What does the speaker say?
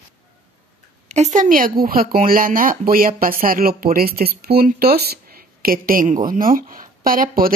Esta mi aguja con lana voy a pasarlo por estos puntos que tengo, ¿no? Para poder